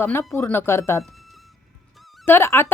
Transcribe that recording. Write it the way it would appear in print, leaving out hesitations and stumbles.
पूर्ण करतात. तर आता.